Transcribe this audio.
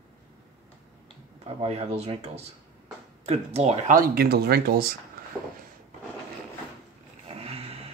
Why you have those wrinkles? Good lord, how do you get those wrinkles?